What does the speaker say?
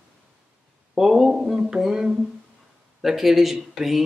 Ou um pum daqueles bem